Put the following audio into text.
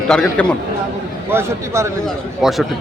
Target কেমন? 65 পারে। 65।